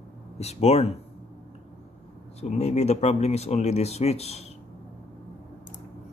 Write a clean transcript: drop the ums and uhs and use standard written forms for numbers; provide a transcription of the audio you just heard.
Is born. So maybe the problem is only this switch.